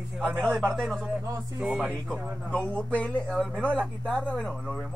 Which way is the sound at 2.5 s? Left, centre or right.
Centre.